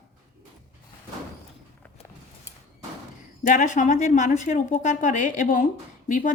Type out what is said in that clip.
যারা সমাজের মানুষের উপকার করে এবং বিপদ।